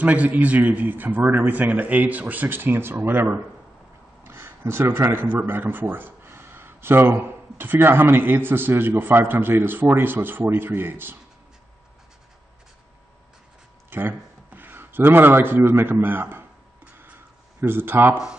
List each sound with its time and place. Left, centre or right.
0.0 s a man's voice: right
13.8 s speech: right
16.9 s a sound: right